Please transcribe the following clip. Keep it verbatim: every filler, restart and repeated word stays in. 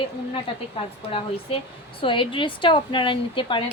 উন্নাটাতে কাজ করা হয়েছে। সো এই ড্রেসটাও আপনারা নিতে পারেন।